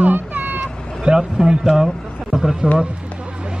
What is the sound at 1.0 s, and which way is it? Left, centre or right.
A man's voice, centre.